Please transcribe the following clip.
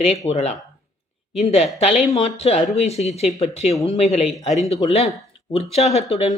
கூறலாம். இந்த தலைமாற்று அறுவை சிகிச்சை பற்றிய உண்மைகளை அறிந்து கொள்ள உற்சாகத்துடன்.